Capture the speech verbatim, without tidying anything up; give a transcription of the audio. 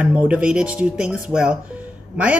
Unmotivated to do things. Well, my